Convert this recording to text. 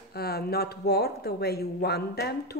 not work the way you want them to.